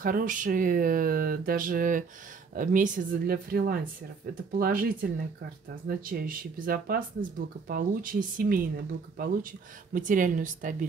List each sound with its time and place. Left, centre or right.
0.0 s speech: right
9.9 s speech: right